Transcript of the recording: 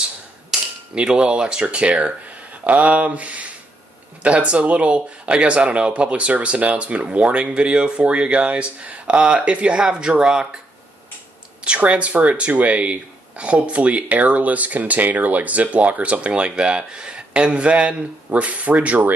Need a little extra care. That's a little, I guess, I don't know, public service announcement warning video for you guys. If you have Jerok, transfer it to a hopefully airless container like Ziploc or something like that, and then refrigerate.